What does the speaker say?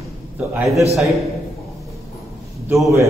तो either side दो।